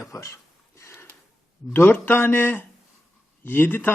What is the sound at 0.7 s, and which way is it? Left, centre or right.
Gasp, left.